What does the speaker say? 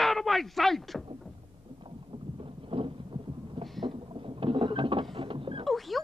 Out of my sight! Oh, you